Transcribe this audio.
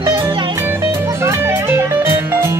Det kan godt være, ja.